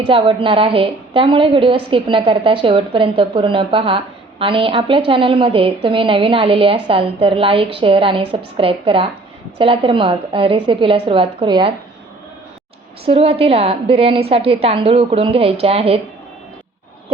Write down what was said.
आवडणार आहे, त्यामुळे व्हिडिओ स्किप न करता शेवटपर्यंत पूर्ण पहा आणि आपल्या चॅनलमध्ये तुम्ही नवीन आलेले असाल तर लाईक, शेअर आणि सबस्क्राईब करा. चला तर मग रेसिपीला सुरुवात करूयात. सुरुवातीला बिर्याणीसाठी तांदूळ उकडून घ्यायचे आहेत.